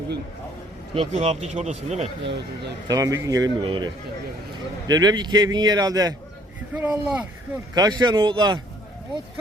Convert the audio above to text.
Yok yok, hafta içi oradasın değil mi? Evet, buradayım. Tamam, bir gün geleyim bir oraya. Leblebici, keyfin iyi herhalde. Şükür Allah, şükür. Kaç tane nohutla? Ot.